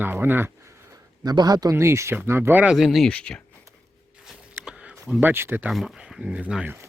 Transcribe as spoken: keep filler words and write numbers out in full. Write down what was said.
Вона набагато нижча, на два рази нижча. Вон, бачите, там, не знаю.